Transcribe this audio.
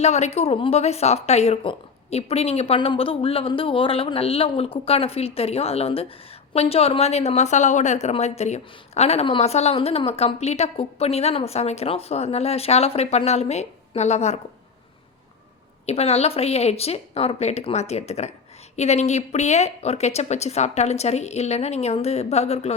வரைக்கும் ரொம்பவே சாஃப்டாக இருக்கும். இப்படி நீங்கள் பண்ணும்போது உள்ளே வந்து ஓரளவு நல்லா உங்களுக்கு குக்கான ஃபீல் தெரியும். அதில் வந்து கொஞ்சம் ஒரு மாதிரி இந்த மசாலாவோடு இருக்கிற மாதிரி தெரியும். ஆனால் நம்ம மசாலா வந்து நம்ம கம்ப்ளீட்டாக குக் பண்ணி தான் நம்ம சமைக்கிறோம். ஸோ அதனால் ஷாலோ ஃப்ரை பண்ணாலுமே நல்லா தான் இருக்கும். இப்போ நல்லா ஃப்ரை ஆகிடுச்சு. நான் ஒரு பிளேட்டுக்கு மாற்றி எடுத்துக்கிறேன். இதை நீங்கள் இப்படியே ஒரு கெச்சப் வச்சு சாப்பிட்டாலும் சரி, இல்லைன்னா நீங்கள் வந்து பர்கருக்குள்ளே.